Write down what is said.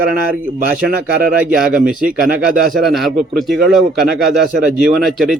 ಭಾಷಣಕಾರರಾಗಿ ಆಗಮಿಸಿ ಕನಕದಾಸರ ನಾಲ್ಕು ಕೃತಿಗಳು ಹಾಗೂ ಕನಕದಾಸರ ಜೀವನ ಚರಿತ್ರೆ.